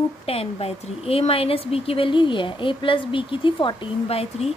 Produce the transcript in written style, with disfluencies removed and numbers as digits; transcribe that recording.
√10/3। A minus B की value ये है, ए प्लस बी की थी 14/3।